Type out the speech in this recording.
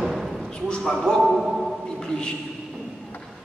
Służba Bogu i bliźnim.